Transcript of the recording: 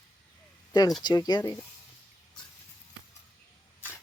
തെളിച്ച് നോക്കിയാൽ അറിയാം.